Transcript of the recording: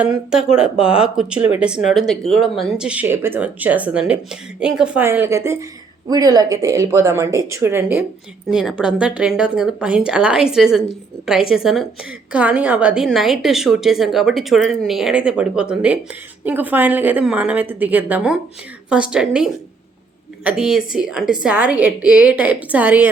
అంతా కూడా బాగా కుచ్చులు పెట్టేసి నడుం దగ్గర కూడా మంచి షేప్ అయితే వచ్చేస్తుందండి. ఇంకా ఫైనల్గా అయితే వీడియోలోకి అయితే వెళ్ళిపోదామండి. చూడండి, నేను అప్పుడు అంతా ట్రెండ్ అవుతుంది కదా, పైన అలా ఇసిరేసాను, ట్రై చేశాను. కానీ అది నైట్ షూట్ చేశాను కాబట్టి చూడండి నీడైతే పడిపోతుంది. ఇంకా ఫైనల్గా అయితే మనమైతే దిగేద్దాము. ఫస్ట్ అండి అది అంటే శారీ ఏ టైప్ శారీ.